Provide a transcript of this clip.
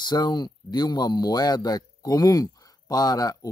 De uma moeda comum para o